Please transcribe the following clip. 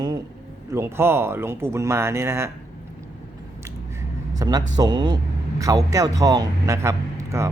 หลวงพ่อหลวงปู่บุญมานี่นะฮะ สำนักสงฆ์เขาแก้วทองนะครับ ก็